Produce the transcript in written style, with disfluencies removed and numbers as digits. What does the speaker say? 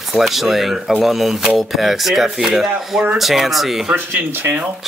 Fletchling, Alolan Vulpix, Gothita, Chansey, Christian channel.